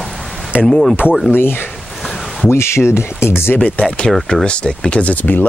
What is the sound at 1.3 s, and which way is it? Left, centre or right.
Speech, left.